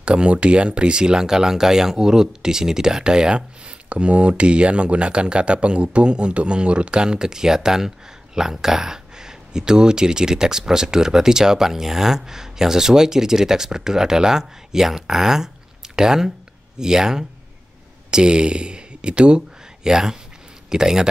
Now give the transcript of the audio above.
Kemudian berisi langkah-langkah yang urut, di sini tidak ada ya. Kemudian menggunakan kata penghubung untuk mengurutkan kegiatan langkah. Itu ciri-ciri teks prosedur. Berarti jawabannya yang sesuai ciri-ciri teks prosedur adalah yang A dan yang C. Itu ya. Kita ingat.